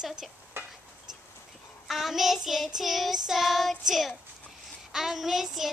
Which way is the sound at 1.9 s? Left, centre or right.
Centre.